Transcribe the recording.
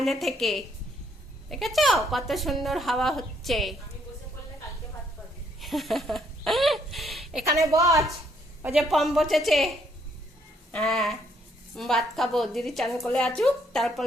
থেকে দেখেছো কত সুন্দর হাওয়া হচ্ছে। এখানে বস, ওই যে পম বসেছে। হ্যাঁ, ভাত খাবো, দিদি চান করে আসুক তারপর।